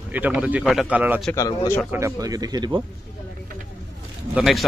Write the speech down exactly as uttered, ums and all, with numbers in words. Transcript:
এটার মধ্যে যে কয়টা কালার আছে কালারগুলো শর্টকাটে আপনাদেরকে দেখিয়ে দিব। তো নেক্সট।